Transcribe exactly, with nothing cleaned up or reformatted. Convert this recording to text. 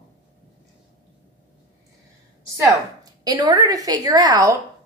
So, in order to figure out